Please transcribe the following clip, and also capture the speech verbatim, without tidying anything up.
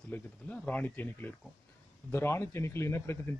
இருக்கிறதுல ராணி தேனீக்கள் இருக்கும். இந்த ராணி தேனீக்கள் இனப்பெருக்கத்தின்.